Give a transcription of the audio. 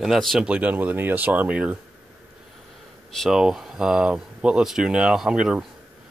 And that's simply done with an ESR meter. So what let's do now, I'm going to